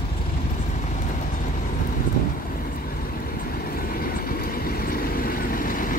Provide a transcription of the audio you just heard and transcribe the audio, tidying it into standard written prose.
(no speech)